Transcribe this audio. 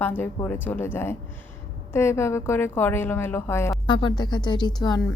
পাঞ্জাবি পরে চলে যায়। তো এভাবে করে ঘর এলোমেলো হয়। আবার দেখা যায় রিজওয়ান।